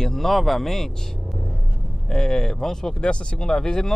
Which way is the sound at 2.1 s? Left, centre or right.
Centre.